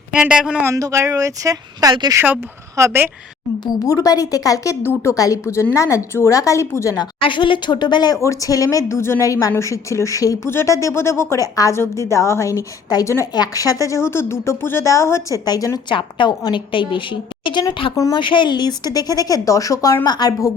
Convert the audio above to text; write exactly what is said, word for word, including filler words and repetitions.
এখানটা এখনও অন্ধকার রয়েছে, কালকে সব হবে। বুবুর বাড়িতে কালকে দুটো কালী পুজো, না না জোড়া কালী পুজো না, আসলে ছোটবেলায় ওর ছেলে মেয়ে দুজনারই মানসিক ছিল, সেই পুজোটা দেবো দেবো করে আজ অবধি দেওয়া হয়নি। তাই জন্য একসাথে যেহেতু দুটো পুজো দেওয়া হচ্ছে, তাই জন্য চাপটাও অনেকটাই বেশি। এই জন্য ঠাকুরমশাইয়ের লিস্ট দেখে দেখে দশকর্মা আর ভোগ।